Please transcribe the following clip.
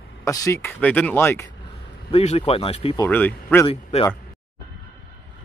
A Sikh they didn't like. They're usually quite nice people, really. Really, they are.